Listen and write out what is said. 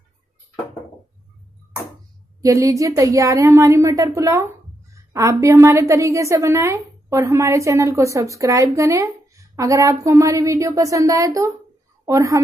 ये लीजिए, तैयार है हमारी मटर पुलाव। आप भी हमारे तरीके से बनाएं और हमारे चैनल को सब्सक्राइब करें अगर आपको हमारी वीडियो पसंद आए तो। और हम।